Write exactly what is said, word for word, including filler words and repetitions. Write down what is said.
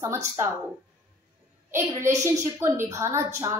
समझता हो, एक रिलेशनशिप को निभाना जान।